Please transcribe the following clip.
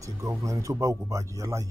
Governor, ẹni tó bá wù kó bá jìyà láyé.